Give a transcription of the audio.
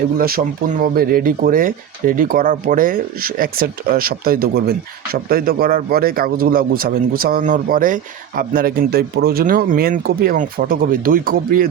এগুলো সম্পূর্ণভাবে রেডি করার পরে এক সেট সত্যায়িত করবেন। সত্যায়িত করার পরে কাগজগুলো গুছাবেন। গুছানোর পরে আপনারা কিন্তু এই প্রয়োজনীয় মেন কপি এবং ফটোকপি দুই কপি।